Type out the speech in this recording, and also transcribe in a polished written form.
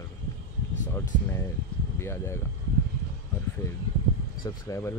Shorts में भी आ जाएगा और फिर सब्सक्राइबर।